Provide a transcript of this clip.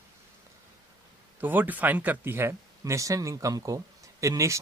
तो वो डिफाइन करती है नेशनल इनकम को। A national